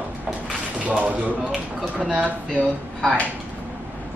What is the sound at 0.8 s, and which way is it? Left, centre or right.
A man's voice, right.